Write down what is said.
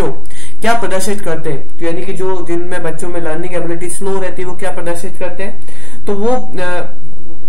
क्या प्रदर्शित करते हैं? तो यानी कि जो जिनमें बच्चों में learning ability slow रहती है वो क्या प्रदर्शित करते हैं? तो वो।